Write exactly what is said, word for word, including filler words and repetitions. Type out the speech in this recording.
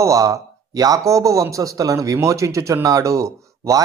యాకోబు వంశస్థులను విమోచించుచున్నాడు. వారి.